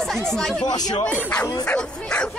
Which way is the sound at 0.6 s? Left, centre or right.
Left.